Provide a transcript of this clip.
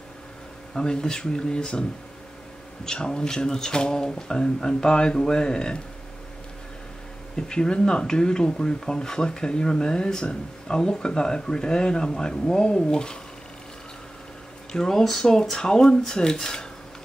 I mean, this really isn't challenging at all. And by the way, if you're in that doodle group on Flickr, you're amazing. I look at that every day and I'm like, whoa, you're all so talented.